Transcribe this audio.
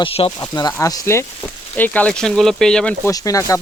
Shop, আপনারা আসলে এই কালেকশনগুলো পেয়ে যাবেন। পশমিনা।